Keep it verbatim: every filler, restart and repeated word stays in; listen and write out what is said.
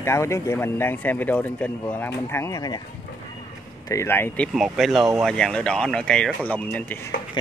Cả cô chú chị mình đang xem video trên kênh Vườn Lan Minh Thắng nha cả nhà. Thì lại tiếp một cái lô vàng lửa đỏ nữa, cây rất là lùm nha anh chị.